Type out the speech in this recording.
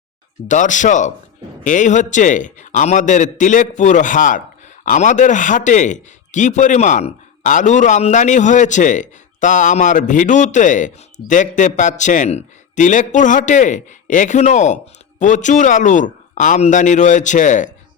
দর্শক, এই হচ্ছে আমাদের তিলেকপুর হাট। আমাদের হাটে কি পরিমাণ আলুর আমদানি হয়েছে তা আমার ভিডিওতে দেখতে পাচ্ছেন। তিলেকপুর হাটে এখনও প্রচুর আলুর আমদানি রয়েছে।